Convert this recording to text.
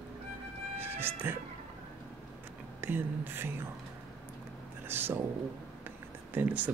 It's just that thin film that is so thin, the thinnest of.